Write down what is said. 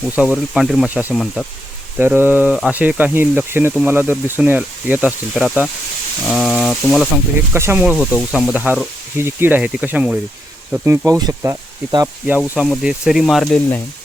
ऊसावरील पांढरी माशी असे म्हणतात. तर असे काही लक्षणे तुम्हाला जर दिसून येत असतील तर आता तुम्हाला सांगतो हे कशामुळे होतं ऊसामध्ये, ही जी कीड आहे ती कशामुळे येते. तर तुम्ही पाहू शकता इथं या ऊसामध्ये सरी मारलेली नाही.